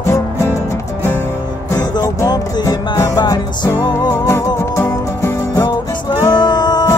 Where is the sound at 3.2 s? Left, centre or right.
Left.